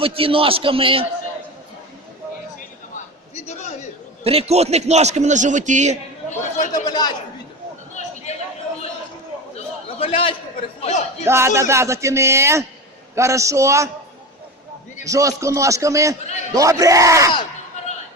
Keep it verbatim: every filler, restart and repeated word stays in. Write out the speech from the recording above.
Животі ножками. Трикутник ножками на животі. Переходь на болячку, Вітя. На болячку переходь. Да, да, да, затяни. Хорошо. Жорстко ножками. Добре.